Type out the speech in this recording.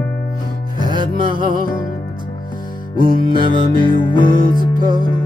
Had my heart will never be worlds apart.